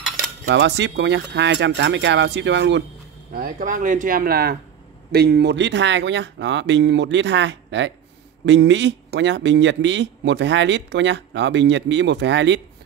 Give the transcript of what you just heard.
Và bao ship các bác nhá, 280k bao ship cho bác luôn. Đấy, các bác lên cho em là bình 1 lít 2 các bác nhá. Đó, bình 1 lít 2. Đấy. Bình Mỹ các bác nhá, bình nhiệt Mỹ 1,2 lít các bác nhá. Đó, bình nhiệt Mỹ 1,2 lít.